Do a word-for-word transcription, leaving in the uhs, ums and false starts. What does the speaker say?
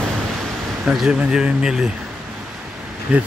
Także będziemy mieli.